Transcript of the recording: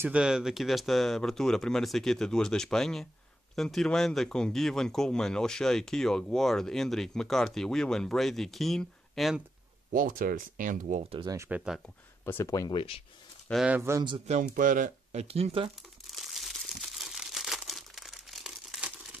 Daqui desta abertura, a primeira saqueta, duas da Espanha. Portanto, Irlanda com Given, Coleman, O'Shea, Keogh, Ward, Hendrick, McCarthy, Whelan, Brady, Keane and Walters. And Walters, é um espetáculo. Passei para o inglês. Vamos então para a quinta.